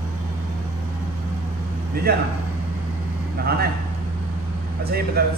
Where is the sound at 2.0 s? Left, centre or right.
Right.